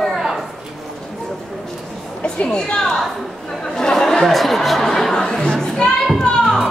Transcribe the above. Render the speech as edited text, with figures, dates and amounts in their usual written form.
Eskimo. Right.